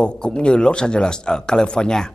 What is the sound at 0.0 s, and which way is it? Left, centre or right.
Speech, left.